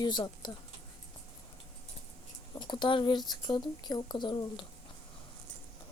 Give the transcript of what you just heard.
100 hatta. O kadar bir tıkladım ki o kadar oldu.